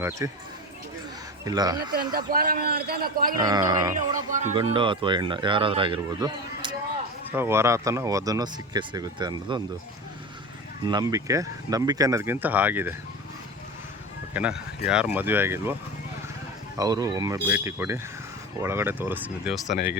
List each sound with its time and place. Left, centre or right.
0.0 s speech: centre
1.5 s speech: centre
2.1 s a man's voice: right
3.5 s speech: centre
4.3 s speech: right
10.8 s speech: centre
14.3 s speech: centre
16.7 s speech: centre